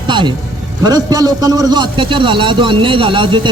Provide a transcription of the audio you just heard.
आहे. खरंच त्या लोकांवर जो अत्याचार झाला, जो अन्याय झाला, जे.